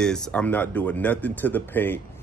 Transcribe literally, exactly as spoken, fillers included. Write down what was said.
Is I'm not doing nothing to the paint.